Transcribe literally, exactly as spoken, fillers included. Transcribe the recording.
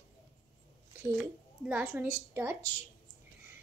Okay, last one is touch.